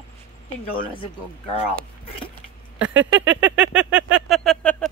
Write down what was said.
Nola's a good girl.